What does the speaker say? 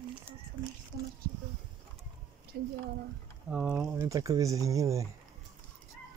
A on je takový zhnilý.